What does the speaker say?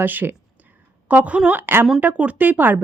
কখনো এমনটা করতেই পারবে।